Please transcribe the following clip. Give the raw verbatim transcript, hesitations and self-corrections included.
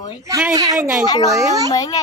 Hai hai ngày tuổi. Mấy ngày.